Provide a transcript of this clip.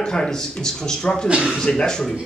Mankind is constructed, you could say, naturally.